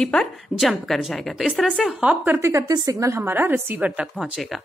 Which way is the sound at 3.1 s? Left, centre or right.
Right.